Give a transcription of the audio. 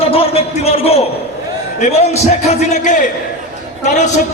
ব্যক্তিবর্গ এবং শেখ হাসিনাকে তারা।